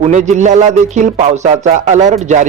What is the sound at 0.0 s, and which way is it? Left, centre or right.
Speech, right.